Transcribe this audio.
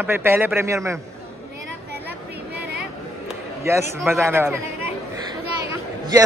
पहले प्रीमियर में। मेरा पहला प्रीमियर है। यस, मजा आने वाला है। मजा आएगा। यस।